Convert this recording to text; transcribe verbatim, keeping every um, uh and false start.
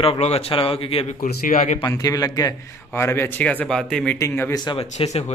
पूरा व्लॉग अच्छा लगा क्योंकि अभी कुर्सी भी आगे, पंखे भी लग गए और अभी अच्छी खासी बातें, मीटिंग अभी सब अच्छे से हो।